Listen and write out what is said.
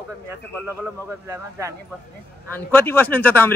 मौका मिलाएको छ, बल्ल बल्ल मौका मिलामा जाने बस्ने। अनि कति बस्नुहुन्छ त?